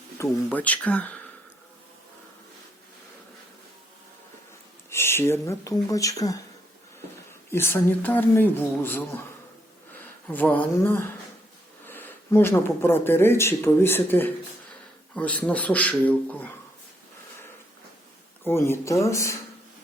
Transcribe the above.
Тумбочка. Ще одна тумбочка. І санітарний вузол. Ванна. Можна попрати речі і повісити ось на сушилку. Унітаз.